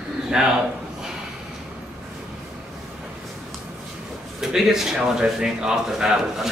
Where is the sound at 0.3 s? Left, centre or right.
Centre.